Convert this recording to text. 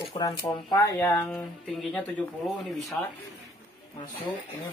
Ukuran pompa yang tingginya 70 ini bisa masuk. Ini.